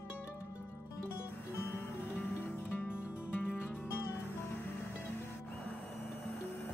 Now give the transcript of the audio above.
(no speech)